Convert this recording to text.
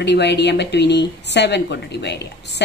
Divide ചെയ്യാൻ പറ്റും. ഇനി 7 കൊണ്ട് ഡിവൈഡ് ചെയ്യാം.